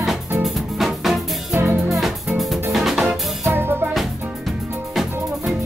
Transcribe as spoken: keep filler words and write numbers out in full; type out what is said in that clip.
Baby, baby, wanna meet.